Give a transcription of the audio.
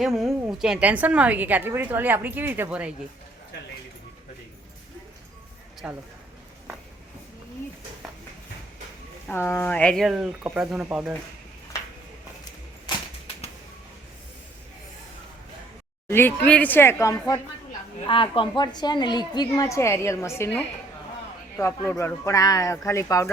હું ટેન્શનમાં આવી ગઈ કે આટલી બધી ટ્રોલી આપણી કેવી રીતે ભરાઈ ગઈ. ચાલો, એરિયલ કપડાં ધોવાનો પાવડર લિક્વિડ છે, કમ્ફર્ટ. આ કમ્ફર્ટ છે ને લિક્વિડમાં છે એરિયલ મશીનનું ટોપ લોડવાળું, પણ આ ખાલી પાવડર.